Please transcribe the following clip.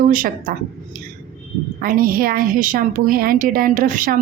शकता. आणि हे आहे शॅम्पू, हे anti dandruff shampoo.